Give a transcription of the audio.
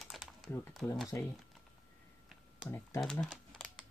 Creo que podemos ahí conectarla.